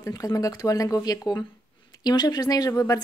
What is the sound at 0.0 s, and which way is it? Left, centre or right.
A woman's voice, left.